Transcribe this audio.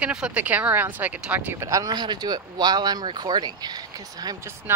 Gonna flip the camera around so I can talk to you, but I don't know how to do it while I'm recording because I'm just not.